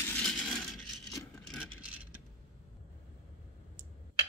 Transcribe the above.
(no speech)